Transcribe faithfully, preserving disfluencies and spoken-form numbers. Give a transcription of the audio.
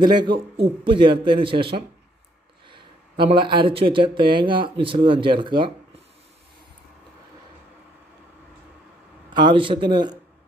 ഇതിലേക്ക് ഉപ്പ് ചേർത്തതിന് ശേഷം നമ്മൾ അരച്ചു വെച്ച തേങ്ങ മിശ്രിതം ചേർക്കുക. ആവശ്യത്തിന്.